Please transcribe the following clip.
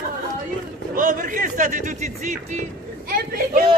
Oh, perché state tutti zitti? È perché.